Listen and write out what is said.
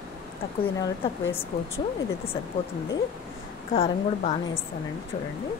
తక్కువ తినేవాళ్ళు తక్కువ వేసుకోవచ్చు, ఇదైతే సరిపోతుంది. కారం కూడా బాగానే వేస్తానండి చూడండి.